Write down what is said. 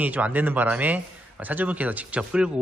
좀 안 되는 바람에 차주분께서 직접 끌고.